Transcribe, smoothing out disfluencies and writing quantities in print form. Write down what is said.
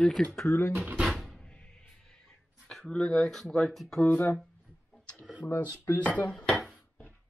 Ikke kylling. Kylling er ikke sådan rigtig kød der. Men lad os spise det.